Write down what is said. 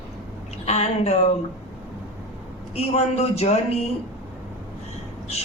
And ಈ ಒಂದು journey.